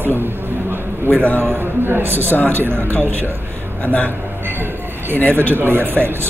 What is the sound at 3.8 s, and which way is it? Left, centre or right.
Speech, left.